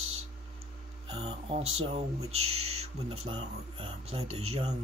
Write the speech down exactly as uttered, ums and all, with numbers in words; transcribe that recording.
Uh, also, which when the flower uh, plant is young,